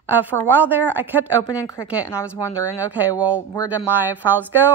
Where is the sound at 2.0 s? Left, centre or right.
Centre.